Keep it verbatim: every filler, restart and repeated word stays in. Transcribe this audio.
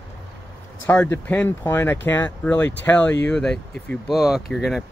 It's hard to pinpoint. I can't really tell you that if you book, you're gonna